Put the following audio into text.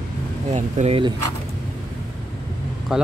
Ayan, Pirelli. Kala